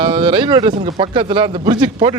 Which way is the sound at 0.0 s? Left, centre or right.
Centre.